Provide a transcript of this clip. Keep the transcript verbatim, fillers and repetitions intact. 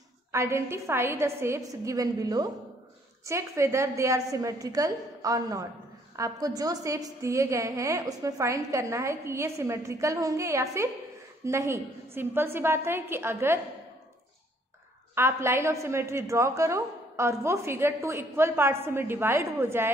Identify the shapes given below, check whether they are symmetrical or not. आपको जो shapes दिए गए हैं उसमें फाइंड करना है कि ये सिमेट्रिकल होंगे या फिर नहीं। सिंपल सी बात है कि अगर आप line of symmetry draw करो और वो figure two equal parts में डिवाइड हो जाए।